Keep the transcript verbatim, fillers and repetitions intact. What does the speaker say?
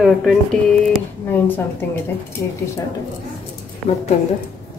Twenty nine something ಇದೆ ಈ T shirt. ಮತ್ತೊಂದು.